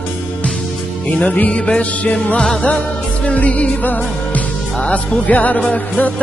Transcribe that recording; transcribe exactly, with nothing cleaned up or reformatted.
И нали беше млада, свенлива, аз повярвах на.